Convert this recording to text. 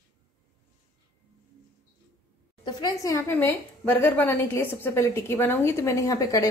तो फ्रेंड्स, यहाँ पे मैं बर्गर बनाने के लिए सबसे पहले टिक्की बनाऊंगी। तो मैंने यहाँ पे कढ़ाई